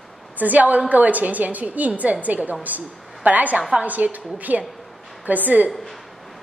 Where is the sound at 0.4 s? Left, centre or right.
Right.